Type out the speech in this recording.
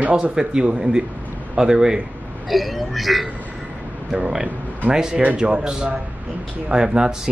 Can also fit you in the other way. Oh yeah. Never mind. Nice hair, Jobs. Thank you. I have not seen.